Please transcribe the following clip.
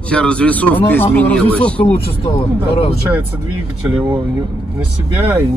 Вся развесовка изменилась. Развесовка лучше стала. Ну, да, получается, двигатель его на себя и